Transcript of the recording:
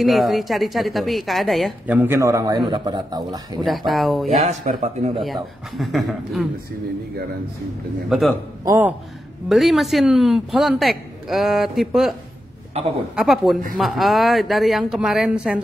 Ini dicari-cari tapi nggak ada ya. Ya mungkin orang lain udah pada tahu lah ini apa. Udah tahu ya. Ya, spare part ini udah tahu. Beli mesin ini garansi dengan Betul. Oh, beli mesin Polytech tipe apapun. Apapun. Dari yang kemarin.